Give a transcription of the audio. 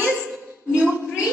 is nutri.